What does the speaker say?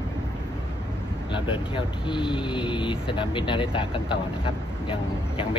เราเดินเที่ยวที่สนามบินนาริตะกันต่อนะครับ ยังไม่